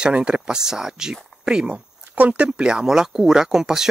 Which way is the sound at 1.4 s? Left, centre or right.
Centre.